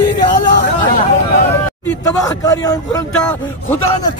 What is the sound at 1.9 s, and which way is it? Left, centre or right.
Speech, centre.